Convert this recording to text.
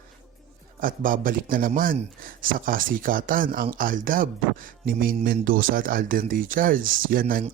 At babalik na naman sa kasikatan ang AlDub ni Maine Mendoza at Alden Richards. Yan ang